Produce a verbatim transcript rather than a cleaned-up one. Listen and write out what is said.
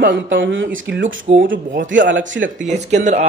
मांगता हूँ इसकी लुक्स को, जो बहुत ही अलग सी लगती है। इसके अंदर।